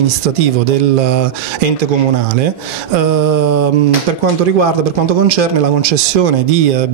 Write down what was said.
Amministrativo dell'ente comunale per quanto concerne la concessione di